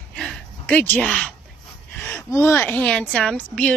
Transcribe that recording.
Good job. What, handsome, beautiful.